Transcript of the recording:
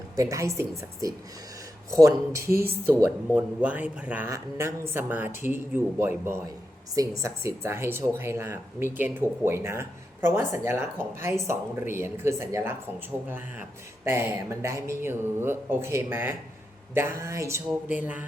เป็นไพ่สิ่งศักดิ์สิทธิ์ คนที่สวดมนต์ไหว้พระนั่งสมาธิอยู่บ่อยๆ สิ่งศักดิ์สิทธิ์จะให้โชคให้ลาภมีเกณฑ์ถูกหวยนะ เพราะว่าสัญลักษณ์ของไพ่สองเหรียญคือสัญลักษณ์ของโชคลาภแต่มันได้ไม่เยอะ โอเคไหม ได้โชคได้ลา